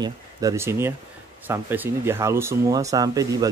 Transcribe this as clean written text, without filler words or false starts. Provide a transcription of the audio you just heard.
Ya, dari sini ya sampai sini dia halus semua, sampai di bagian.